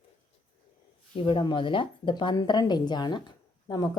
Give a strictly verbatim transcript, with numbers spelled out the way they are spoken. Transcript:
ഇവിടെ മുതൽ ഇത് പന്ത്രണ്ട് ഇഞ്ചാണ് നമുക്ക്.